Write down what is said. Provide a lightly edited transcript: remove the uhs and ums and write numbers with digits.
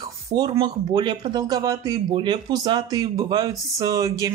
Формах, более продолговатые, более пузатые, бывают с